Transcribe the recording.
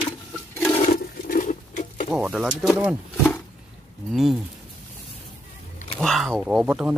Wow, ada lagi teman-teman. Nih. Wow, robot teman-teman.